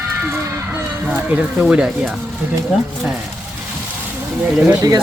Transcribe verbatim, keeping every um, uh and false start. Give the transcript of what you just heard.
না, এটার থেকে ওইটা ইয়া। এটা এটা হ্যাঁ, এটা বেশি।